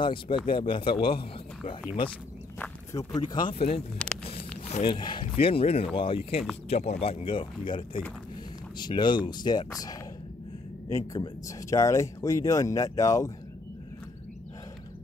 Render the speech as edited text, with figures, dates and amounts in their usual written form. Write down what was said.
Expect that, but I thought, well, he must feel pretty confident. And if you hadn't ridden in a while, you can't just jump on a bike and go. You got to take it slow steps, increments. Charlie, what are you doing, nut dog?